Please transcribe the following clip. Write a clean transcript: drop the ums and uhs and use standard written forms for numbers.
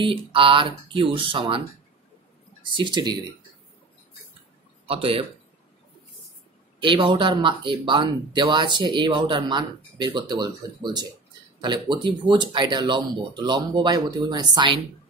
PRQ সমান 60 degree. অতএব এই বাহুটার মান দেওয়া আছে, এই বাহুটার মান বের করতে বলছে। তাহলে অতিভুজ আর এটা লম্ব, তো লম্ব বাই অতিভুজ মানে সাইন।